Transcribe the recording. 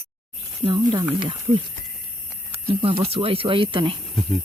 น้องดำอีกแล้วอุ้ย นึกว่าบ่สวยสวยอยู่ตัวนี้